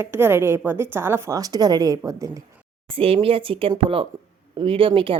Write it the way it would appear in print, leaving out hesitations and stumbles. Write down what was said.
కరెక్ట్గా రెడీ అయిపోద్ది, చాలా ఫాస్ట్గా రెడీ అయిపోద్ది. సేమియా చికెన్ పులావ్ వీడియో మీకు.